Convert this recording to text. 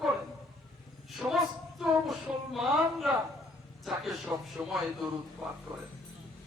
করেন, সমস্ত মুসলমানরা যাকে সব সময় দরুদ পাঠ করেন।